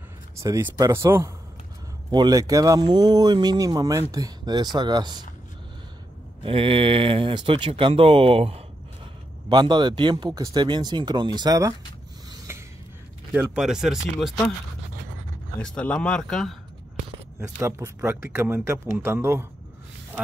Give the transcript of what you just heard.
Se dispersó o le queda muy mínimamente de esa gas. Estoy checando banda de tiempo que esté bien sincronizada y al parecer sí lo está. Ahí está la marca. Está pues prácticamente apuntando.